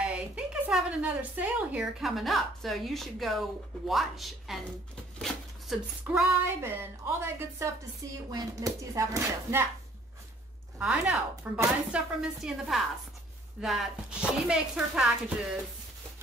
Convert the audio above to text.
I think is having another sale here coming up. So you should go watch and subscribe and all that good stuff to see when Misty is having her sales. Now, I know from buying stuff from Misty in the past that she makes her packages.